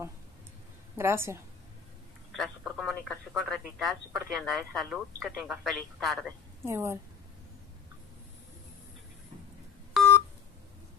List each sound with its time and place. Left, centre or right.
0.9 s a woman's voice: centre
6.6 s a woman's voice: centre
9.9 s telephone dialing: centre